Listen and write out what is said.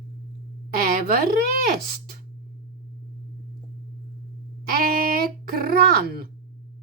Еверест. Екран.